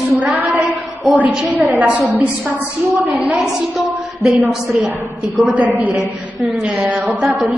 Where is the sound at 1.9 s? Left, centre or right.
Right.